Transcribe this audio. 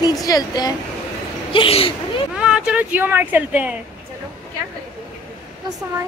नीचे चलते हैं। हाँ चलो जियो मार्ट चलते हैं। चलो क्या खरीदोगे? तो सामान।